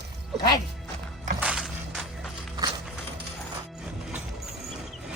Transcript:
ખાઈ.